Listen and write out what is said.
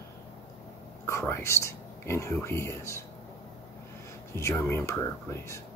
Christ and who he is. So join me in prayer, please.